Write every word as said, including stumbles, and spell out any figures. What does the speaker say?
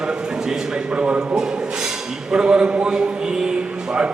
నేను చేసిన ఇప్పటి వరకు ఇప్పటి వరకు ఈ.